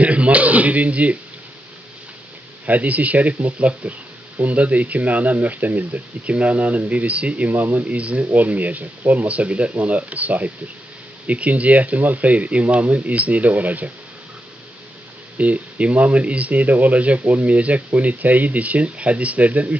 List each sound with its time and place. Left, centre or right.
0.0 s speech: right
2.6 s speech: right
6.2 s speech: right
7.9 s speech: right
15.3 s speech: right